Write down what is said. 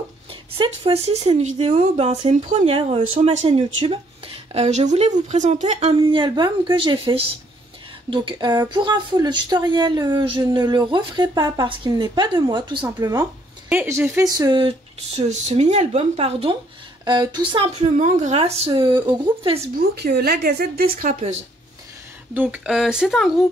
Cette fois-ci c'est une vidéo, c'est une première sur ma chaîne YouTube. Je voulais vous présenter un mini-album que j'ai fait. Donc pour info, le tutoriel, je ne le referai pas parce qu'il n'est pas de moi tout simplement. Et j'ai fait ce mini-album, pardon, tout simplement grâce au groupe Facebook La Gazette des Scrapeuses. Donc c'est un groupe